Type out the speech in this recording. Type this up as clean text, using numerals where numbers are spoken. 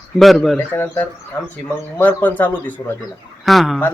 बर बर त्याच्यानंतर आमची मग मर पण चालू होती सुरुवातीला. हा हा.